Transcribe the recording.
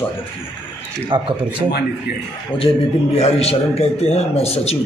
स्वागत किया। आपका परिचय? सम्मानित किया। मुझे विपिन बिहारी शरण कहते हैं, मैं सचिव।